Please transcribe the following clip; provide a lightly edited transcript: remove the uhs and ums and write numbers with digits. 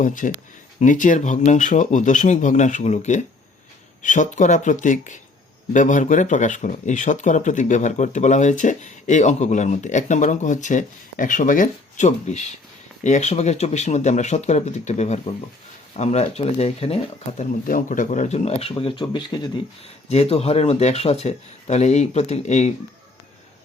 হচ্ছে নিচের ভগ্নাংশ ও দশমিক ভগ্নাংশগুলোকে শতকরা প্রতীক ব্যবহার করে প্রকাশ করো। এই শতকরা প্রতীক ব্যবহার করতে বলা হয়েছে এই অঙ্কগুলোর মধ্যে। 1 নম্বর অঙ্ক হচ্ছে 100 ভাগের 24। এই 100 ভাগের 24-এর মধ্যে আমরা শতকরা প্রতীকটা ব্যবহার করব। আমরা চলে যাই এখানে খাতার মধ্যে অঙ্কটা করার জন্য। 100 ভাগের 24কে যদি, যেহেতু হরের মধ্যে 100 আছে, তাহলে এই প্রতীক এই।